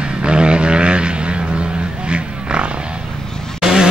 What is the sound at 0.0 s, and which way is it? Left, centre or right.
Vehicle, right.